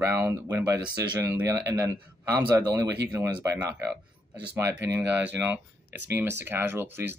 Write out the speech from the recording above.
Round, win by decision. And then Khamzat, the only way he can win is by knockout. That's just my opinion, guys. You know, it's me, Mr. Casual. Please.